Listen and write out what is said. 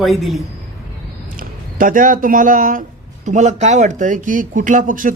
ग्वाही दिली. तात्या, तुम्हाला काय वाटतंय की कुठला पक्ष?